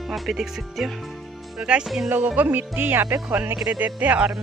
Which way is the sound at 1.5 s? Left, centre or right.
Centre.